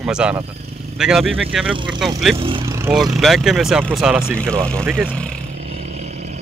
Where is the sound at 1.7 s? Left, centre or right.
Centre.